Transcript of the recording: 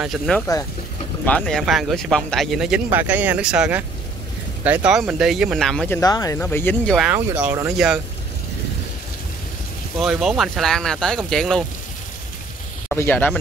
Xịt nước thôi. Bển này em Phan rửa xì bông tại vì nó dính ba cái nước sơn á. Để tối mình đi với mình nằm ở trên đó thì nó bị dính vô áo vô đồ rồi nó dơ. Ôi bốn anh xà lan nè, tới công chuyện luôn. Bây giờ đã mình.